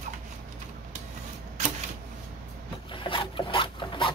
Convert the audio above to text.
(no speech)